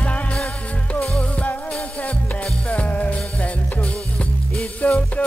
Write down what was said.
I've hurt before, but have never felt so. It's so.